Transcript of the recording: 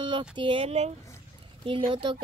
No tienen. Y lo otro que